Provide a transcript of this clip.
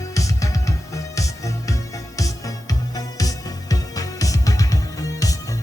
(no speech)